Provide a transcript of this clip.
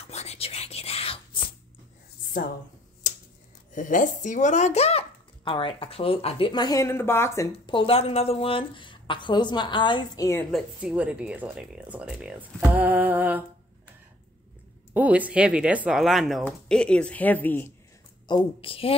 I want to drag it out. So let's see what I got. All right, I dipped my hand in the box and pulled out another one. I closed my eyes and let's see what it is, what it is, what it is. Oh, it's heavy. That's all I know. It is heavy. Okay.